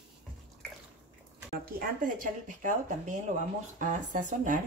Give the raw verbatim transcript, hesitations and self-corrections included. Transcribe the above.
Aquí antes de echar el pescado también lo vamos a sazonar.